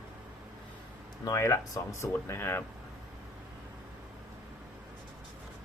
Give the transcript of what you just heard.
น้อยละ 2 สูตรนะครับ